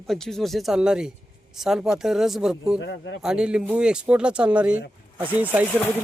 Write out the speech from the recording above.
25 वर्षे चालणारी, साल पातळ, रस भरपूर आणि लिंबू एक्सपोर्टला चालणारी अशी साई सरबती.